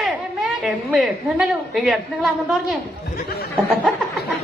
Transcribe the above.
Nmax. Nmax. Nmax lu. Inggih. Nang lah motornya.